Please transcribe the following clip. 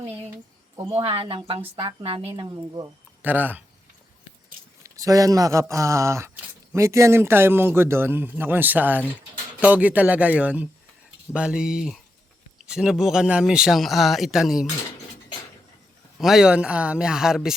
Kami kumuha ng pang-stock namin ng munggo. Tara. So yan mga kap, may tinanim tayo munggo doon na kung saan togi talaga yon. Bali, sinubukan namin siyang itanim. Ngayon, may harvest.